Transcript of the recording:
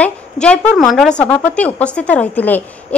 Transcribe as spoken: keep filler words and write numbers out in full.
ଜୟପୁର ମଣ୍ଡଳ ସଭାପତି ଉପସ୍ଥିତ ରହିଥିଲେ।